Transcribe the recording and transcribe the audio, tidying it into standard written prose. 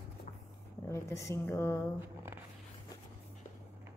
Like a single.